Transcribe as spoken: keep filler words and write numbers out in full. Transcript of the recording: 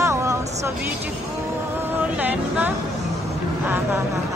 Wow, so beautiful and आहा।